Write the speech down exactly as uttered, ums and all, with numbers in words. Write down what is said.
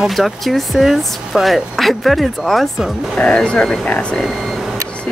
Duck juice is, but I bet it's awesome. Uh, Ascorbic acid.